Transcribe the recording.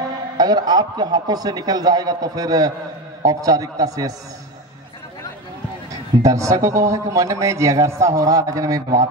अगर आपके हाथों से निकल जाएगा तो फिर औपचारिकता शेष। दर्शकों को है कि मन में जिज्ञासा हो रहा है, में बात।